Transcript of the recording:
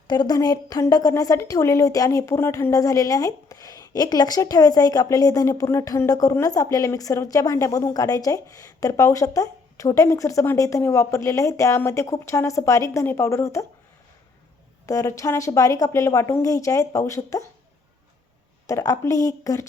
तर धने थंड करण्यासाठी ठेवलेले होते आणि हे पूर्ण थंड झालेले आहेत. एक लक्षात ठेवायचं आहे की आपल्याला हे धने पूर्ण थंड करूनच आपल्याला मिक्सरच्या भांड्यामधून काढायचे आहे. तर पाहू शकता, छोट्या मिक्सरचं भांडं इथं मी वापरलेलं आहे, त्यामध्ये खूप छान असं बारीक धने पावडर होतं. तर छान असे बारीक आपल्याला वाटून घ्यायचे आहेत, पाहू शकता. तर आपली ही घरची.